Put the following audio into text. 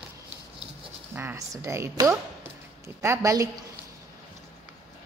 Nah, sudah itu kita balik.